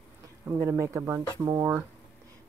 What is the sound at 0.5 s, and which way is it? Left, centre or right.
Speech, right.